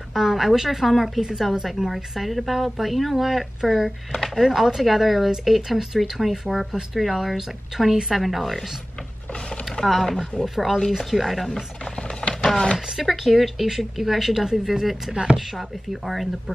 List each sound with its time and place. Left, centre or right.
0.1 s a woman's voice: centre
9.7 s a woman's voice: centre
11.8 s a sound: left
12.4 s music: centre
12.7 s a woman's voice: centre